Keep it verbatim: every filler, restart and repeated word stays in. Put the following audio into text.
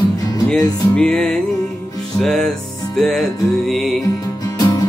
nie zmieni przez te dni.